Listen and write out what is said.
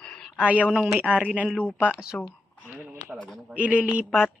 Ayaw ng may-ari ng lupa. So, ililipat.